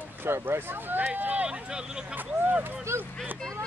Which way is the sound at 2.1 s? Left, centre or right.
Right.